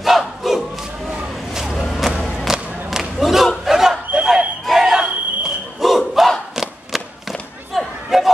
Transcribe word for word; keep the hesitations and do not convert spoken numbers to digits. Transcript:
Untuk L K T P G.